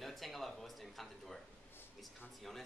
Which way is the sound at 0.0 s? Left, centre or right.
Centre.